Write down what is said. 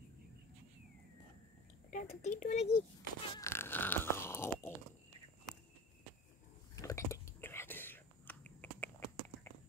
Budak tu tidur lagi. Budak tu tidur lagi.